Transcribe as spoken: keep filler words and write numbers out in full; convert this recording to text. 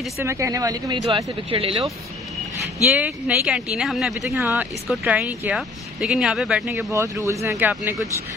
जिससे मैं कहने वाली कि मेरी दोबारा से पिक्चर ले लो। ये नई कैंटीन है, हमने अभी तक यहाँ इसको ट्राई नहीं किया, लेकिन यहाँ पे बैठने के बहुत रूल्स हैं कि आपने कुछ।